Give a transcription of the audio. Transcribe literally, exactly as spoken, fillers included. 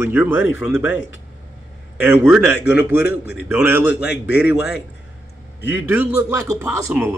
Your money from the bank. And we're not gonna put up with it. Don't I look like Betty White? You do look like a possum a little.